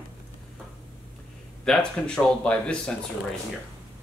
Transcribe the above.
That's controlled by this sensor right here.